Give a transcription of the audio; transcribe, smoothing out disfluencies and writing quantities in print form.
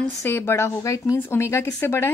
से बड़ा होगा। It means omega किससे बड़ा है?